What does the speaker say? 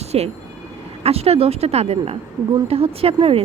আসলে দোষটা তাদের না, গুণটা হচ্ছে আপনার।